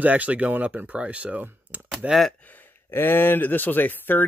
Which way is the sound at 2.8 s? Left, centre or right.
Left.